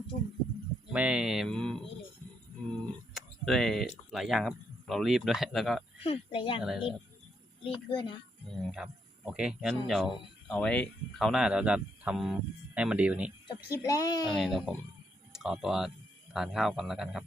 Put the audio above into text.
จุ่ม ไม่ นี่เลย ด้วยหลายอย่างครับ เรารีบด้วย แล้วก็ หลายอย่าง อะไร รีบ รีบด้วยนะ อืมครับ โอเค งั้นเดี๋ยวเอาไว้คราวหน้าเราจะทำให้มันดีกว่านี้ จบคลิปแล้ว ยังไงเดี๋ยวผมขอตัวทานข้าวก่อนแล้วกันครับ